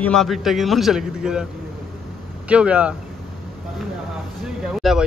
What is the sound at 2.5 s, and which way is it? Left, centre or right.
Speech, centre.